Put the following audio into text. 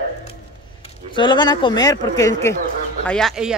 Solo van a comer porque es que allá ella.